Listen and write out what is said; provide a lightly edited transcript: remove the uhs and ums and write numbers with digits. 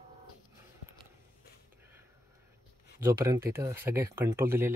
जोपर्यंत इथं सगळे कंट्रोल दिलेले.